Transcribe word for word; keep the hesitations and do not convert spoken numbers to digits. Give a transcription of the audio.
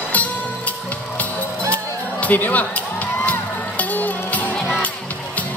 ดีดนิ้วมา